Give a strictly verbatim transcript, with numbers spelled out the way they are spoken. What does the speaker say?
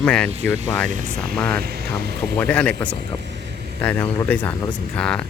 แมน คิว เอส วาย เนี่ยสามารถทำขบวนได้อเนกประสงค์ครับ ได้ทั้งรถโดยสารรถสินค้า